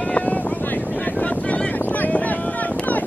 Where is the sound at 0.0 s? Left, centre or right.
Left.